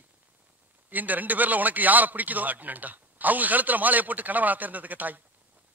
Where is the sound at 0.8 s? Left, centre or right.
Right.